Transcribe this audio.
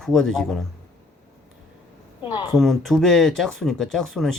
9가 되지, 이거는. 네. 그러면 두 배 짝수니까 짝수는.